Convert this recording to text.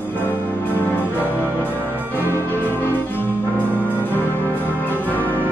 (no speech)